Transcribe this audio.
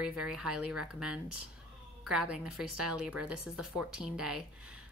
Very, very highly recommend grabbing the FreeStyle Libre. This is the 14-day.